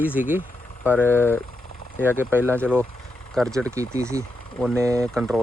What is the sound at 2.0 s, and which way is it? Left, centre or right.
Speech, centre.